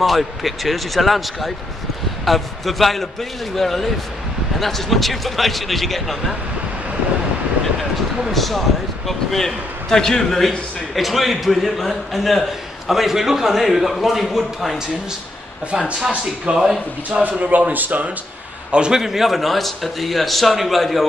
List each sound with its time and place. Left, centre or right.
0.0 s a man's voice: centre
8.3 s a man's voice: centre
11.0 s a man's voice: centre
16.5 s speech: centre
17.2 s speech: right
18.7 s a man's voice: right
18.9 s a man's voice: centre